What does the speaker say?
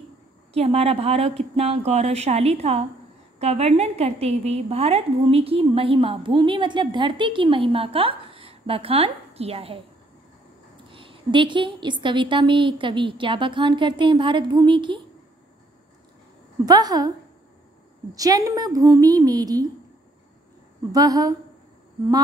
कि हमारा भारत कितना गौरवशाली था का वर्णन करते हुए भारत भूमि की महिमा, भूमि मतलब धरती की महिमा का बखान किया है। देखिए इस कविता में कवि क्या बखान करते हैं भारत भूमि की। वह जन्मभूमि मेरी, वह।